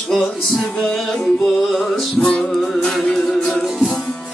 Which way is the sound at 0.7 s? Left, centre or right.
Centre.